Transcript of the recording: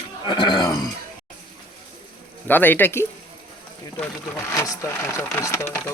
দাদা, এটা কি? এটা হচ্ছে তোমার পেস্তা, কাঁচা পেস্তা। এটা।